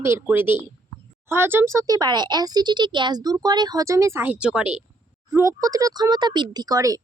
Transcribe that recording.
বের করে দেয়। হজম শক্তি বাড়ায়, অ্যাসিডিটি গ্যাস দূর করে, হজমে সাহায্য করে। রোগ প্রতিরোধ ক্ষমতা বৃদ্ধি করে।